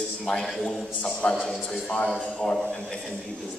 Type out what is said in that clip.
My own supply chain. So if I've got an F&B business,